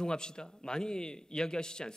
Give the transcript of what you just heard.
합시다 많이 이야기하시지 않습니까?